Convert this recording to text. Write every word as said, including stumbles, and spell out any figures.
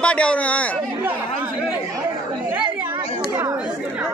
பாட்டி அவரு.